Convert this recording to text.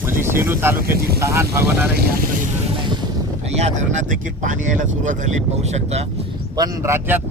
म्हणजे सेलू तालुक्याची तहान भागवणारं हे आमचं हे धरण आहे आणि या धरणात देखील पाणी यायला सुरुवात झाली, पाहू शकता. पण राज्यात.